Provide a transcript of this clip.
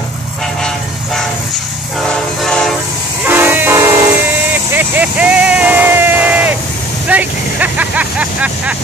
Thank you.